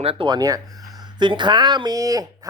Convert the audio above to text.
นะตัวเนี้ย สินค้ามี